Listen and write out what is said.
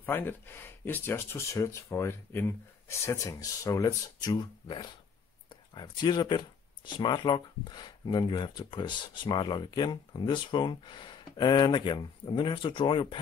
Find it is just to search for it in settings. So let's do that. I have cheated a bit, SmartLock, and then you have to press smart lock again on this phone and again. And then you have to draw your